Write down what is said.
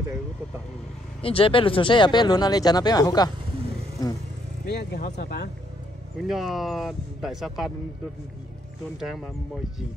Ib ntsis peb lug txug seb yog peb lug no li cas no peb mam hu koj. Kuv nyob ntaim xa pha rau nraag mas muaj yim.